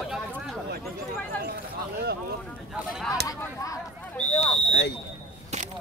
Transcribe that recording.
អី។